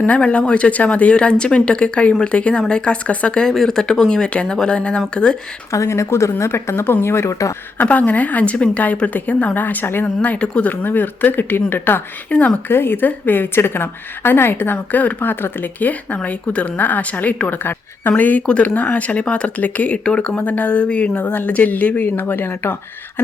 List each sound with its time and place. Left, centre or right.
0.2 s speech: left
3.5 s speech: centre
5.7 s speech: left
7.8 s speech: left
9.6 s a woman's voice: left
10.2 s speech: left
10.7 s a woman's voice: left
12.3 s speech: left
12.6 s a woman's voice: left
18.2 s a woman's voice: left
20.4 s speech: left
21.2 s a woman's voice: left